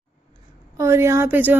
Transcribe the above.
और यहाँ पे जो।